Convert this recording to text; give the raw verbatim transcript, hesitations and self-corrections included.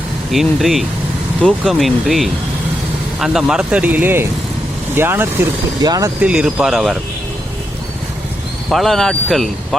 இன்றி, தூக்கமின்றி அந்த மரத்தடியிலே தியானத்திற்கு தியானத்தில் இருப்பார் அவர். பல நாட்கள்.